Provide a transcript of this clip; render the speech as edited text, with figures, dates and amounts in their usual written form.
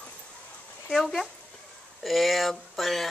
એવું કેમ? એ પણ.